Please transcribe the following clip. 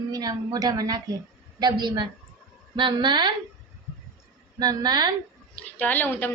એના મોઢામાં નાખે ડબલીમાં. મમ્મા મમ્મા. તો હાલો હું તમને.